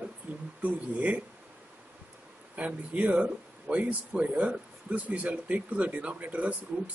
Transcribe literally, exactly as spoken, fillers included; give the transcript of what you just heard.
into a, and here y square, this we shall take to the denominator as root.